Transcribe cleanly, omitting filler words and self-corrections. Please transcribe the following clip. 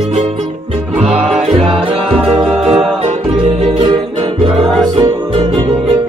Ayara.